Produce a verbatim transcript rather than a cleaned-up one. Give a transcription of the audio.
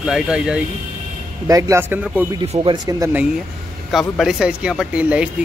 Light आई जाएगी। Back glass के अंदर कोई भी डिफोगर इसके अंदर नहीं है। काफ़ी बड़े साइज़ की यहाँ पर टेल लाइट्स दी।